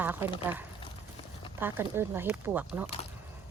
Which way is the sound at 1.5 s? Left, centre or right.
Centre.